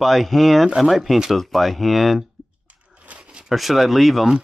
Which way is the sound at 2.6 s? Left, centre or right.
Right.